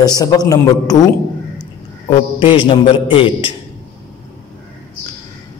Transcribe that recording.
सबक नंबर 2 और page number 8।